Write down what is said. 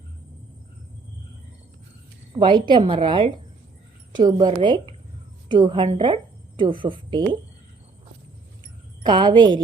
White emerald, tuber rate 200, 250. Kaveri.